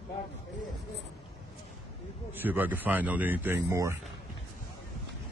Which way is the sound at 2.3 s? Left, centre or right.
Centre.